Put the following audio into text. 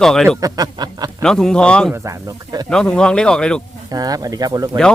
ออกอะไรลูก น้องถุงทอง พูดภาษานก น้องถุงทองเลขออกอะไรลูก ครับสวัสดีครับผมลูก เดี๋ยว